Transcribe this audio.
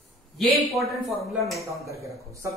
ये important formula note down करके रखो। सब।